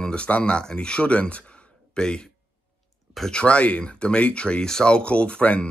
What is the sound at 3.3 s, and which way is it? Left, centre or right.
Speech, left.